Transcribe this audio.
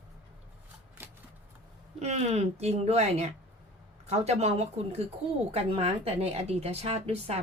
จริงด้วยเนี่ย เขาจะมองว่าคุณคือคู่กันมาตั้งแต่ในอดีตชาติด้วยซ้ำ